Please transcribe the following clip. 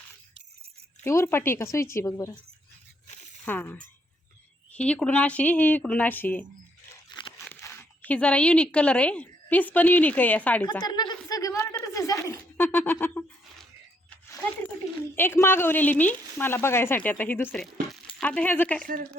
ती उरपाटी का सुईची बघ बरं. हां, ही इकडून अशी, ही इकडून अशी आहे. ही जरा युनिक कलर आहे, पीस पण युनिक आहे या साडीचा. खतरनाक सगळी बॉर्डरच आहे साडी. खात्री कुठे गेली? एक मागवलेली मी मला बघायसाठी, आता ही दुसरे. आता ह्याचं काय?